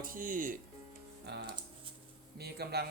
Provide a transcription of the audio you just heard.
ที่ มีกำลัง